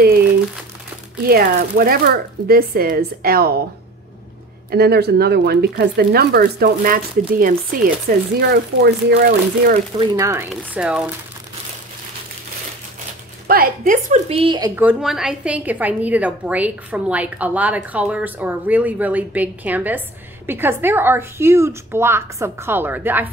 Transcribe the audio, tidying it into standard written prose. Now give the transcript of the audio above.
Yeah, whatever this is, L. And then there's another one because the numbers don't match the DMC. It says 040 and 039. So, but this would be a good one, I think, if I needed a break from like a lot of colors or a really, really big canvas, because there are huge blocks of color. I